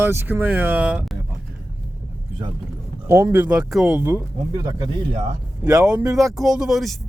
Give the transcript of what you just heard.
Aşkına ya. Park edelim. Güzel duruyor orada. 11 dakika oldu. 11 dakika değil ya. Ya 11 dakika oldu varış.